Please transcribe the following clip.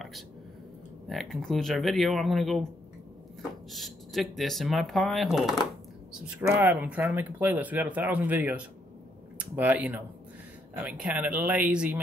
That concludes our video. I'm going to go stick this in my Pi hole. Subscribe. I'm trying to make a playlist. We got 1,000 videos. But, you know, I've been kind of lazy, man.